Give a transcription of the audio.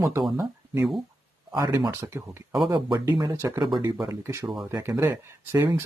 ಮೊತ್ತವನ್ನ ನೀವು RD ಮಾಡ್ಸೋಕ್ಕೆ ಹೋಗಿ. ಅವಾಗ ಬಡ್ಡಿ ಮೇಲೆ ಚಕ್ರ ಬಡ್ಡಿ ಬರಲಿಕ್ಕೆ ಶುರುವಾಗುತ್ತೆ. ಯಾಕೆಂದ್ರೆ ಸೇವಿಂಗ್ಸ್.